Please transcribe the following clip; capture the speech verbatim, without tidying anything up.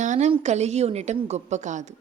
జ్ఞానం కలిగి ఉండటం గొప్ప కాదు.